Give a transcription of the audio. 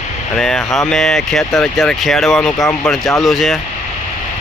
અને સામે ખેતર અત્યારે ખેડવાનું કામ પણ ચાલુ છે.